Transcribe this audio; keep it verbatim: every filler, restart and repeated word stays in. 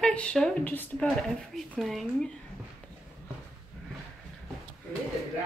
I showed just about everything.